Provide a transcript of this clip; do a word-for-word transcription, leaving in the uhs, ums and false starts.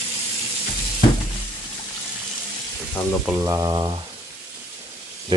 Empezando por la